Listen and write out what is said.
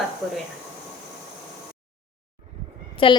करूया. चला.